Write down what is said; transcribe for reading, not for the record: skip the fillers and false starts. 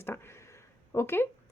Okay.